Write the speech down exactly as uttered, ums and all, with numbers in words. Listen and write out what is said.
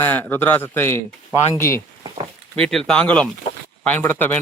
ருத்ராட்சத்தை வாங்கி வீட்டில் தாங்களும் பயன்படுத்த வேண்டும்.